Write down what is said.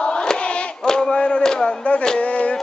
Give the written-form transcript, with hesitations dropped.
お前の出番だぜ。